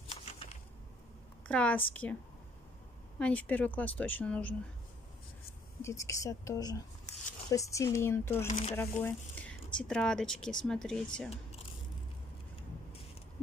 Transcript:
Краски. Они в первый класс точно нужны. Детский сад тоже. Пластилин тоже недорогой. Тетрадочки, смотрите.